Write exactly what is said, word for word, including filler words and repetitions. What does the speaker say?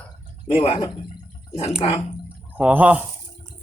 ไม่หวานอะหันตาม อ๋อ